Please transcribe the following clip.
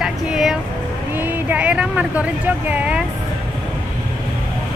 Takjil di daerah Margorejo, guys.